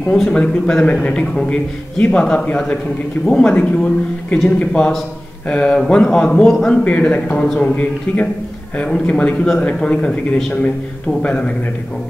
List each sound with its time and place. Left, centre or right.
0.0 s a man's voice: centre
7.7 s a man's voice: left